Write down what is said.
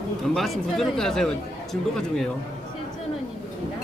말씀 부드럽게 하세요. 지금 녹화 중이에요. 7,000원입니다.